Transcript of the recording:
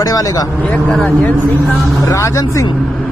बड़े वाले का? एक का राजेंद्र सिंह नाम। राजन सिंह।